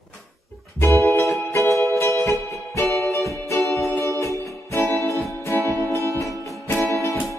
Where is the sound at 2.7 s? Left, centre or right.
Left.